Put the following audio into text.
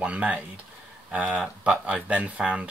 One made, but I've then found